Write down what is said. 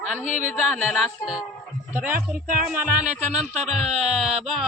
आणि हे बी झालेलं असलं तरी आपण कामाला आल्याच्या नंतर.